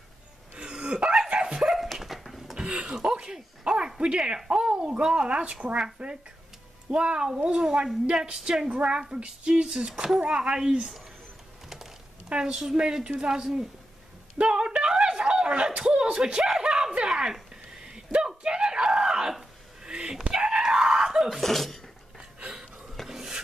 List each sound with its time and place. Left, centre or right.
0.6 s hiccup: right
1.3 s dog: right
1.6 s dog: centre
2.5 s a sound: right
4.5 s speech: right
6.9 s speech: right
12.3 s speech: right
14.4 s a sound: right
17.8 s screaming: right
19.8 s hiccup: centre
20.2 s screaming: right
21.3 s sneeze: centre
23.0 s a sound: centre